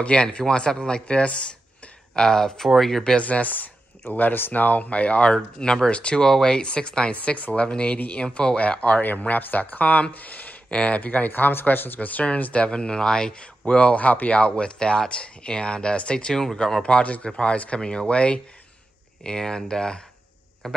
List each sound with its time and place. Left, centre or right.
0.0 s speech: left
3.2 s speech: left
7.2 s speech: left
12.6 s speech: centre